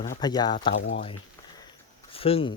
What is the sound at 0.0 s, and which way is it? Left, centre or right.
Speech, centre.